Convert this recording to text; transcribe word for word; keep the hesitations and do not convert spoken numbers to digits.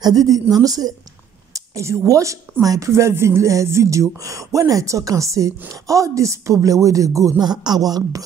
I did it now. No say if you watch my previous vid- uh, video when I talk and say all this problem where they go now, our.